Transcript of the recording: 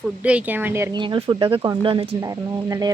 Food കഴിക്കാൻ വേണ്ടി ഇറങ്ങി. ഞങ്ങൾ ഫുഡൊക്കെ കൊണ്ടുവന്നിട്ടുണ്ടായിരുന്നു. നല്ല.